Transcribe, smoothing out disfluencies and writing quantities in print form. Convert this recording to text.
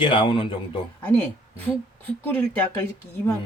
나오는 정도. 아니, 국 끓일 때 아까 이렇게 이만큼.